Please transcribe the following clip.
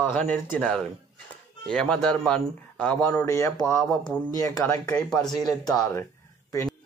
நிறுத்தினர். யமதர்மன் அவனுடைய பாவ புண்ணிய கணக்கை பரிசீலித்தார்.